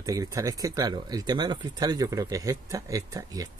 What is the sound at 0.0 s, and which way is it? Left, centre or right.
Speech, centre.